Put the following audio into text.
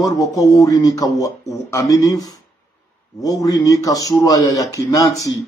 Pvoko wo urinika uaminifu, wo urinika surwaya ya kinantsi.